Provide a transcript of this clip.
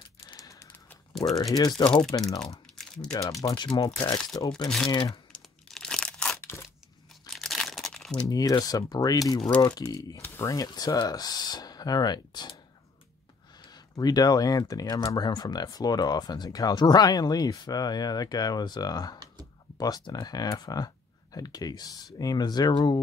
Where here's the hoping, though. We got a bunch of more packs to open here. We need us a Brady rookie. Bring it to us. All right. Reidel Anthony. I remember him from that Florida offense in college. Ryan Leaf. Oh, yeah, that guy was bust and a half, huh? Head case. Amos Zero.